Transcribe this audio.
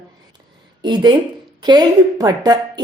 இதை கேள்விப்பட்ட